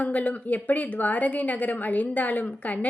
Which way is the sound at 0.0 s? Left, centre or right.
Left.